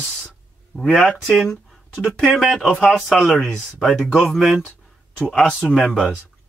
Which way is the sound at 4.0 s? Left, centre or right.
Centre.